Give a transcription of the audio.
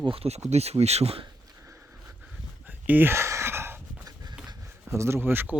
Хтось кудись вийшов. І з другої школи.